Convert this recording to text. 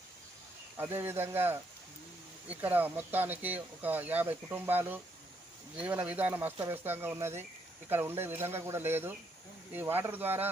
అదేవిధంగా ఇక్కడ మొత్తానికి ఒక 50 కుటుంబాలు జీవన విధానం అస్తవ్యస్తంగా ఉన్నది. ఇక్కడ ఉండే విధంగా కూడా లేదు. ఈ వాటర్ ద్వారా.